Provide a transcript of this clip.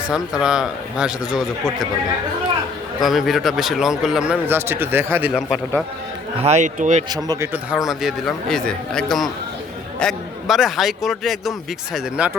চান তারা ভাইয়ের সাথে যোগাযোগ করতে পারবেন। তো আমি ভিডিওটা বেশি লং করলাম না, আমি জাস্ট একটু দেখা দিলাম পাঠাটা, হাইট ওয়েট সম্পর্কে একটু ধারণা দিয়ে দিলাম। এই যে একদম একবারে হাই কোয়ালিটি, একদম বিগ সাইজের নাটোর।